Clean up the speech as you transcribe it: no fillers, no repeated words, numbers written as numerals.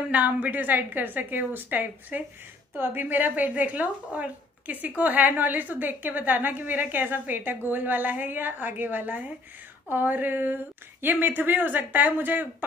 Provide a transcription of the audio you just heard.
नाम भी डिसाइड कर सके उस टाइप से। तो अभी मेरा पेट देख लो, और किसी को है नॉलेज तो देख के बताना कि मेरा कैसा पेट है, गोल वाला है या आगे वाला है। और ये मिथ भी हो सकता है, मुझे।